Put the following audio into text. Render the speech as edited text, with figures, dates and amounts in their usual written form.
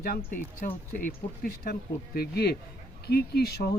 জানতে ইচ্ছা হচ্ছে এই প্রতিষ্ঠান করতে গিয়ে কি কি সহযোগিতা।